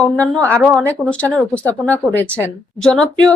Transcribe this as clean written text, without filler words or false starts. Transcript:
অন্যান্য আরও অনেক অনুষ্ঠানের উপস্থাপনা করেছেন। জনপ্রিয়।